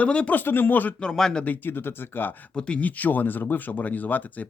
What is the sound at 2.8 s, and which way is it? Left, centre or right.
Speech, left.